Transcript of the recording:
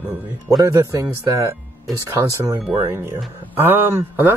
Movie. What are the things that is constantly worrying you? I'm not